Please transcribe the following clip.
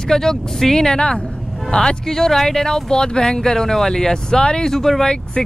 इसका जो सीन है ना, आज की जो राइड है ना, वो बहुत भयंकर होने वाली है। सारी सुपर बाइक।